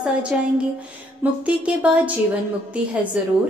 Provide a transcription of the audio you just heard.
आ जाएंगे। मुक्ति के बाद जीवन मुक्ति है जरूर।